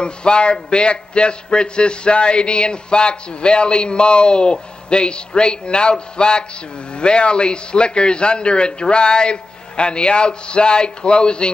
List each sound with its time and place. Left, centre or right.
0.0 s a man's voice: left